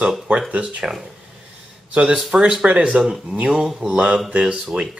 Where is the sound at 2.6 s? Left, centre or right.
Right.